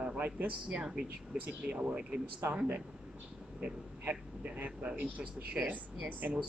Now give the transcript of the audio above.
Writers, which basically our academic staff that have interest to share, and also.